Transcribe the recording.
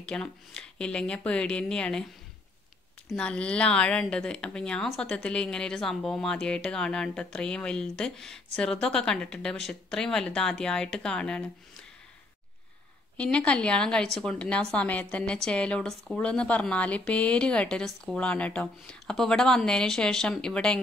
ഇല്ലെങ്കിൽ പേടി തന്നെയാണ്. നല്ല ആഴമുണ്ടത്. അപ്പം ഞാൻ സത്യത്തിൽ ഇങ്ങനെ ഒരു സംഭവം ആദ്യമായിട്ട് കാണുകയാണ് കേട്ടോ. ഇത്രയും വലുത്, ചെറുതൊക്കെ കണ്ടിട്ടുണ്ട്, പക്ഷെ ഇത്രയും വലുത് ആദ്യമായിട്ട് കാണുകയാണ്. എന്നെ കല്യാണം കഴിച്ചു കൊണ്ടുവരുന്ന ആ സമയത്ത് തന്നെ ചേലോട് സ്കൂളെന്ന് പറഞ്ഞാൽ പേര് കേട്ടൊരു സ്കൂളാണ് കേട്ടോ. അപ്പോൾ ഇവിടെ വന്നതിന് ശേഷം ഇവിടെ